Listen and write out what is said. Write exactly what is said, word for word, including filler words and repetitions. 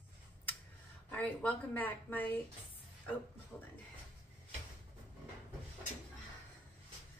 All right, welcome back. My, oh, hold on.